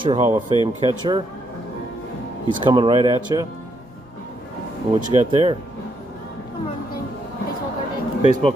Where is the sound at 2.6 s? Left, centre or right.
Centre.